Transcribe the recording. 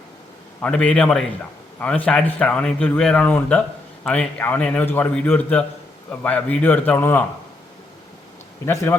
അവന്റെ പേര് ഞാൻ പറയില്ല. അവൻ സാഡിസ്റ്റാണ്. അവൻ എനിക്ക് രൂപ തരാനുണ്ട്. അവൻ എന്നെ വെച്ച് കുറേ വീഡിയോ എടുത്തവണതാണ്. പിന്നെ സിനിമ.